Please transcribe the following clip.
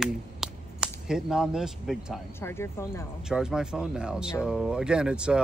Hitting on this big time. Charge your phone now. Charge my phone now. Yeah. So again, it's